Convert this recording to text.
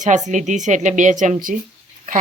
છાશ લીધી છે એટલે 2 ચમચી.